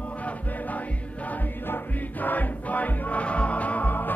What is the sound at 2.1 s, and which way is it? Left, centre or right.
Music, left.